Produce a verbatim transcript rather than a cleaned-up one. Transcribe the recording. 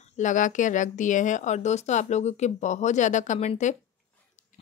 लगा के रख दिए हैं। और दोस्तों आप लोगों के बहुत ज़्यादा कमेंट थे।